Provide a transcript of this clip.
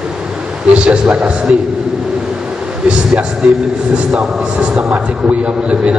It's just like a slave. It's a slave to the system, the systematic way of living.